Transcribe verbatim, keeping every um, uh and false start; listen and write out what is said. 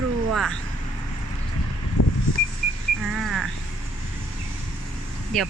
รัว อ่า เดี๋ยว